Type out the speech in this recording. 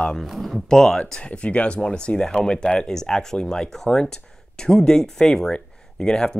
But if you guys want to see the helmet that is actually my current to-date favorite, you're gonna have to